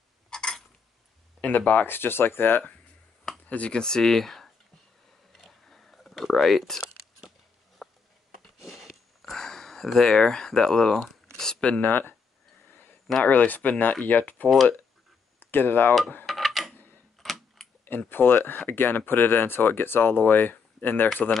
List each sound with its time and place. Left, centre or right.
0.3 s a sound: centre
1.4 s speech: left
1.9 s speech: left
3.4 s speech: left
3.8 s speech: centre
5.7 s a sound: centre
11.8 s speech: left
13.2 s speech: left
14.5 s speech: centre
15.5 s speech: left
16.3 s a sound: centre
17.2 s typing: centre
17.8 s speech: left